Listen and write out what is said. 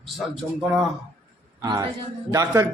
বিশাল যন্ত্রণা। আর ডাক্তার।